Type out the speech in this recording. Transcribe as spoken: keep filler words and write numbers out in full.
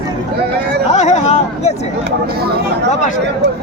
হ্যাঁ হ্যাঁ হ্যাঁ।